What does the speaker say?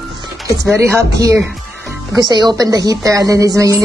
It's very hot here because I opened the heater and then it's my